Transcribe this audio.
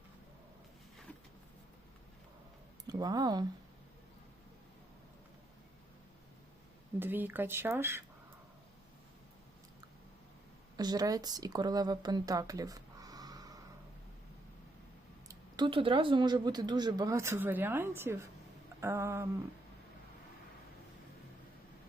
Вау! Двійка чаш, жрець і королева пентаклів. Тут одразу може бути дуже багато варіантів.